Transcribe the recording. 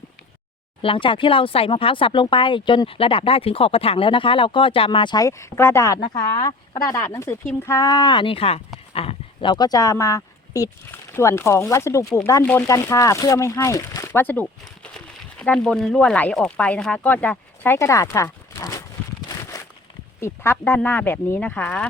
หลังจากที่เราใส่มะพร้าวสับลงไปจนระดับได้ถึงขอบกระถางแล้วนะคะ เราก็จะมาใช้กระดาษนะคะ กระดาษหนังสือพิมพ์ค่ะนี่ค่ะ เราก็จะมาปิดส่วนของวัสดุปลูกด้านบนกันค่ะ เพื่อไม่ให้วัสดุ ด้านบนรั่วไหลออกไปนะคะ ก็จะใช้กระดาษค่ะ ปิดทับด้านหน้าแบบนี้นะคะ